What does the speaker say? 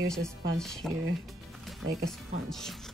Here's a sponge here, like a sponge.